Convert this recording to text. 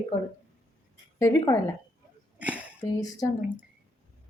ഫെവിക്കോളല്ല, പേസ്റ്റാന്ന് തോന്നുന്നു.